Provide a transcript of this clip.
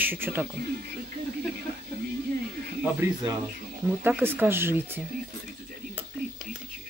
Еще что такое? Обрезала. Ну так и скажите.